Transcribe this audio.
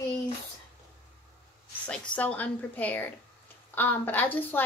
It's like so unprepared. But I just